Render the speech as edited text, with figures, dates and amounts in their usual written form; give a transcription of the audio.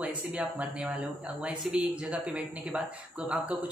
वैसे भी आप मरने वाले हो, वैसे भी एक जगह पे बैठने के बाद आपका कुछ।